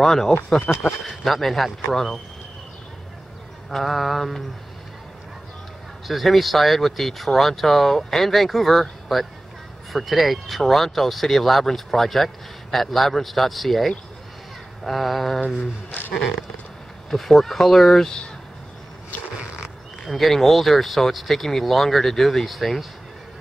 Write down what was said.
Toronto, not Manhattan, Toronto. This is Himi Syed with the Toronto and Vancouver, but for today, Toronto City of Labyrinths project at labyrinths.ca. The four colors. I'm getting older, so it's taking me longer to do these things.